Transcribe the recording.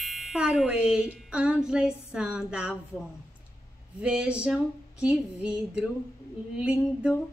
Faraway Endless Sun da Avon. Vejam que vidro lindo.